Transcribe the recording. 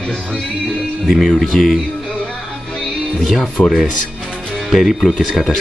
Δημιουργεί διάφορες περίπλοκες καταστάσεις.